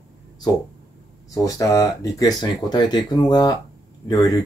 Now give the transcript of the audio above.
そう。そうしたリクエストに応えていくのが、料理。